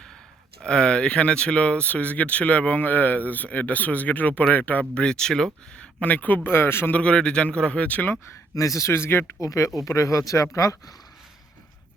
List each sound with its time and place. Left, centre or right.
0.6 s speech: left
4.9 s speech: centre
6.0 s speech: left
6.9 s a man's voice: left
8.5 s speech: left
9.6 s speech: left